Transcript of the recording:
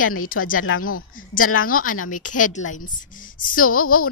Anaitwa Jalango. Jalango ana make headlines. So wewe.